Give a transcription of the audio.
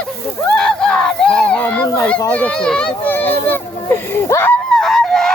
হ্যাঁ, মুন্নাই পাওয়া গেছে।